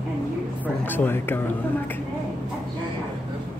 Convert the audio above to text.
Looks like garlic.